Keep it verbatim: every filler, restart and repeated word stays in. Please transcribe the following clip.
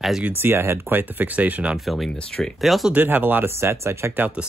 As you can see, I had quite the fixation on filming this tree. They also did have a lot of sets. I checked out the